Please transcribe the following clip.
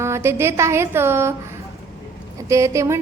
ते देत आहेत. ते ते.